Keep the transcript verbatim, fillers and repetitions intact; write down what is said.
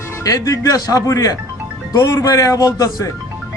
এই দিক দিয়ে সাপুরিয়া দৌড় বেড়ে বলতেছে।